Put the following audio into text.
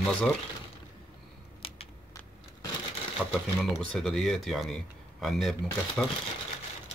النظر، حتى في منه بالصيدليات يعني عناب مكثف.